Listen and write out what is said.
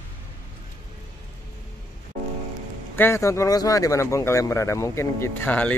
Oke teman-teman semua, dimanapun kalian berada, mungkin kita